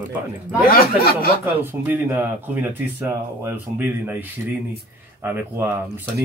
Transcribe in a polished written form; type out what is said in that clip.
Panic. Katika mwaka 2019 wa 2020 amekuwa msanii.